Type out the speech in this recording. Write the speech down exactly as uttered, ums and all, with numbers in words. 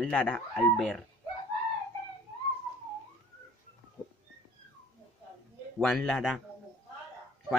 Lara Alvear. Juan Lara.